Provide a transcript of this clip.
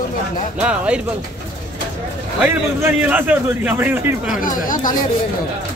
வயிறு பக்கம். வயிறு பக்கம் தான் நீங்கள் லாஸ்ட்டாக சொல்லிட்டீங்களா? அப்புறம் வயிறு பக்கம்.